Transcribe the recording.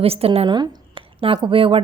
చూపిస్తున్నాను. నాకు ఉపయోగపడ్డ.